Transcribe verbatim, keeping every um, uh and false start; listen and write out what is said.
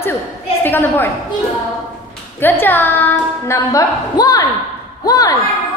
Two. Stick on the board. Good job. Number one. One.